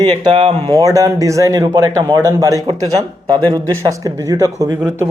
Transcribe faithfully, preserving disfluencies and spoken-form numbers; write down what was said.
একটা মডার্ন ডিজাইনের উপর একটা মডার্ন বাড়ি করতে চান, তাদের উদ্দেশ্যে আজকের ভিডিওটা খুবই গুরুত্বপূর্ণ।